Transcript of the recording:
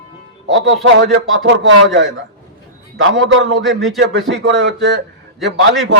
অত সহজে পাথর পাওয়া যায় না। দামোদর নদীর নিচে বেশি করে হচ্ছে যে বালি পাওয়া।